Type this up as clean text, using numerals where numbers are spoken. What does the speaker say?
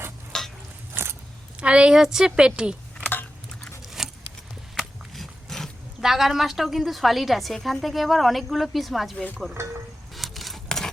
আর এই হচ্ছে পেটি। দাগার মাছটাও কিন্তু সলিড আছে। এখান থেকে এবার অনেকগুলো পিস মাছ বের করব।